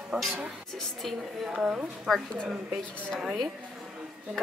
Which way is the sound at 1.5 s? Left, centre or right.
Centre.